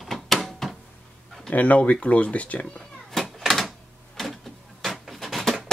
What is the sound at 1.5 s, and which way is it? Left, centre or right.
Speech, left.